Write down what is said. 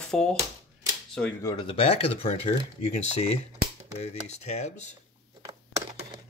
Full. So if you go to the back of the printer, you can see there are these tabs.